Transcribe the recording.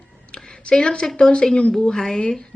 Sa ilang sektor sa inyong buhay,